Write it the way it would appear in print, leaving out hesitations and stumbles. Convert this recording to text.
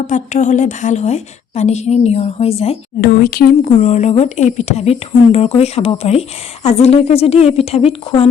পাত্ৰ হ'লে ভাল হয়, পানীখিনি নিয়ৰ হৈ যায়। দৈ, ক্ৰীম, গুৰৰ লগত এই পিঠাবিধ সুন্দৰকৈ খাব পাৰি। আজিলৈকে যদি এই পিঠাবিধ খোৱা।